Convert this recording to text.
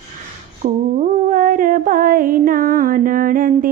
કુંવરબાઈના નણંદ.